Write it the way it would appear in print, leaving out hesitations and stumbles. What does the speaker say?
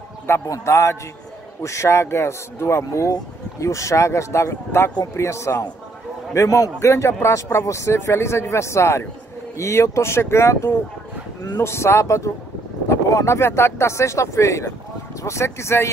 Da bondade, o Chagas do amor e o Chagas da compreensão. Meu irmão, grande abraço para você, feliz aniversário. E eu tô chegando no sábado, tá bom? Na verdade, da sexta-feira. Se você quiser ir